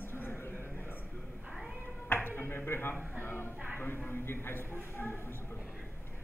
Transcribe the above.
I'm Abraham, coming from Indian High School. I'm the principal.